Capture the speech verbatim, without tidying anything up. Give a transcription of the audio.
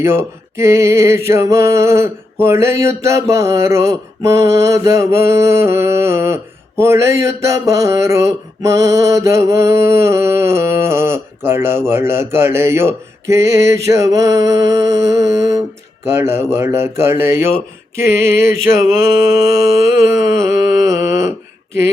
ಕೇಶವ, ಹೊಳೆಯುತ್ತ ಬಾರೋ ಮಾಧವ, ಹೊಳೆಯುತ್ತ ಬಾರೋ ಮಾಧವ, ಕಳವಳ ಕಳೆಯೋ ಕೇಶವ, ಕಳವಳ ಕಳೆಯೋ ಕೇಶವ.